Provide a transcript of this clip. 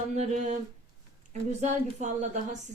Canlarım, güzel bir falla daha.